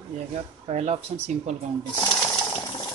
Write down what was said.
ये गया पहला option simple counting.